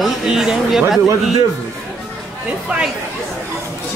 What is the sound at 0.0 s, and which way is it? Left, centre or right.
Speech, centre.